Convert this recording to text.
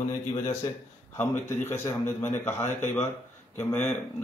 होने की वजह से हम एक तरीके से मैंने कहा है कई बार कि मैं।